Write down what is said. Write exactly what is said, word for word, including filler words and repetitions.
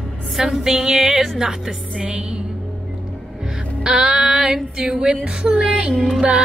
Something is not the same. I'm through with playing by.